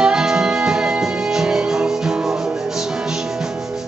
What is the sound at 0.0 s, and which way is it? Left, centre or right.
Music, centre.